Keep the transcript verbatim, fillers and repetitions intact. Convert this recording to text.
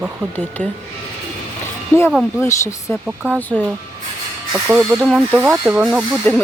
Ходити. Ну, я вам ближче все показую. А коли буду монтувати, воно буде.